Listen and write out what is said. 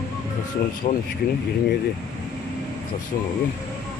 Kasım'ın son 3 günü, 27 Kasım bugün.